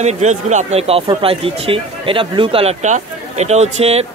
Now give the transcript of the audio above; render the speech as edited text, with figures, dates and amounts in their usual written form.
আমি ড্রেসগুলো আপনাকে অফার প্রাইস দিচ্ছি। এটা ব্লু কালারটা, এটা হচ্ছে।